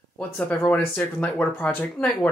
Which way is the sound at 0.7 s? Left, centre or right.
Centre.